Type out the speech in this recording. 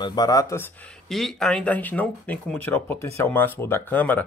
Mais baratas. E ainda a gente não tem como tirar o potencial máximo da câmara.